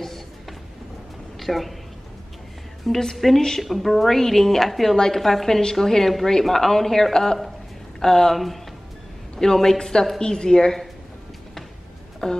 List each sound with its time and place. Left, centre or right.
0.0 s music: centre
1.4 s a woman's voice: centre
2.9 s a woman's voice: centre
3.3 s a woman's voice: centre
3.6 s a woman's voice: centre
4.9 s a woman's voice: left
5.2 s a woman's voice: centre
9.4 s a woman's voice: centre
12.2 s a woman's voice: left